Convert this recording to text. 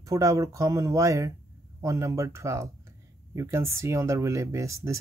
Put our common wire on number 12. You can see on the relay base. This